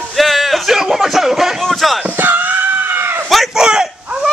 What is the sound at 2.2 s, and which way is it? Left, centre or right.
Screaming, right.